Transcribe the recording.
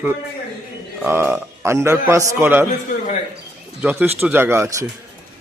Underpass করার যথেষ্ট জায়গা আছে।